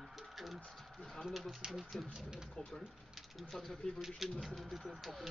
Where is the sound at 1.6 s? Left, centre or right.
Centre.